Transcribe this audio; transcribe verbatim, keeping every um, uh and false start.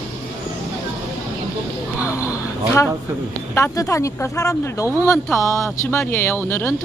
사- 따뜻하니까 사람들 너무 많다. 주말이에요, 오늘은.